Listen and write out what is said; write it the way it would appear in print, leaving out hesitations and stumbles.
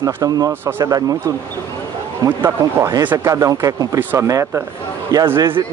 Nós estamos numa sociedade muito, muito da concorrência, cada um quer cumprir sua meta e às vezes.